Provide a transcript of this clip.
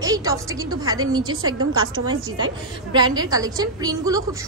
এই টপসটা কিন্তু ভাইদের নিজস্ব একদম কাস্টমাইজ ডিজাইন, ব্র্যান্ডের কালেকশন। প্রিন্টগুলো খুব।